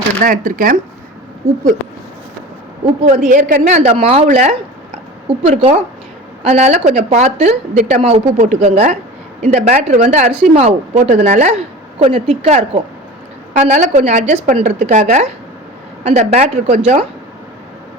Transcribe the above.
தான் எடுத்திருக்கேன். உப்பு வந்து ஏற்கனவே அந்த மாவில் உப்பு இருக்கும், அதனால் கொஞ்சம் பார்த்து திட்டமாக உப்பு போட்டுக்கோங்க. இந்த பேட்ரு வந்து அரிசி மாவு போட்டதுனால கொஞ்சம் திக்காக இருக்கும். அதனால் கொஞ்சம் அட்ஜஸ்ட் பண்ணுறதுக்காக அந்த பேட்ரு கொஞ்சம்.